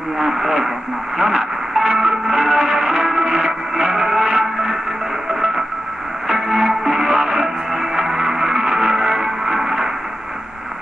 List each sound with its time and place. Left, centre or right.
0.2 s speech: centre
1.1 s music: centre
6.2 s music: centre